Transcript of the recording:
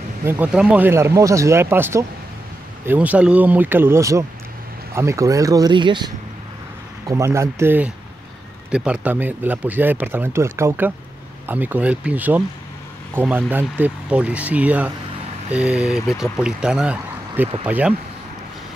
Nos encontramos en la hermosa ciudad de Pasto. Un saludo muy caluroso a mi coronel Rodríguez, comandante de la Policía del Departamento del Cauca, a mi coronel Pinzón, comandante Policía Metropolitana de Popayán.